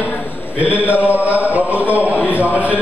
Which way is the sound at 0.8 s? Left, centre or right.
Left.